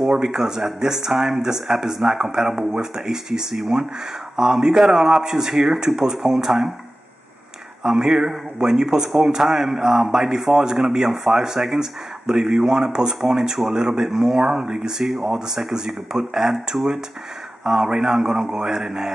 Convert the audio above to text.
4 because at this time this app is not compatible with the HTC One. You got options here to postpone time. Here, when you postpone time, by default it's going to be on 5 seconds, but if you want to postpone it to a little bit more, you can see all the seconds you can put add to it. Right now I'm going to go ahead and